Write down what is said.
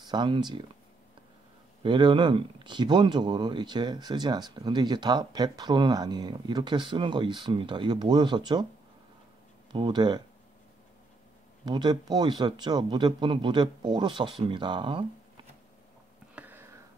쌍지읒. 외래어는 기본적으로 이렇게 쓰지 않습니다. 근데 이게 다 100%는 아니에요. 이렇게 쓰는 거 있습니다. 이게 뭐였었죠? 무대. 무대뽀 있었죠? 무대뽀는 무대뽀로 썼습니다.